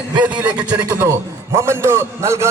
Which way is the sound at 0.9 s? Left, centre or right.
Right.